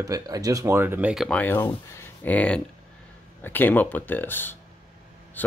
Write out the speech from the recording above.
It. I just wanted to make it my own, and I came up with this. So.